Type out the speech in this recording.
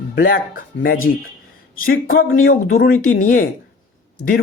Black magic. শিক্ষক নিয়োগ দুর্নীতি নিয়ে দীর্ঘ।